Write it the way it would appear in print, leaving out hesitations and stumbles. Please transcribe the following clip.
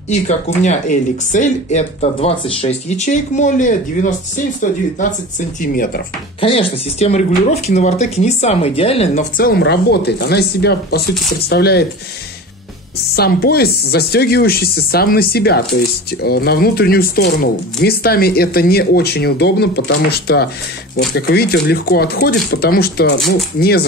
И как у меня LXL, это 26 ячеек MOLLE, 97-119 сантиметров. Конечно, система регулировки на Вортеке не самая идеальная, но в целом работает. Она из себя, по сути, представляет сам пояс, застегивающийся сам на себя, то есть на внутреннюю сторону. Местами это не очень удобно, потому что, вот как вы видите, он легко отходит, потому что, ну, не за